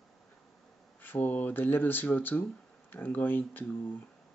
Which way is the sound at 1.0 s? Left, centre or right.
Left.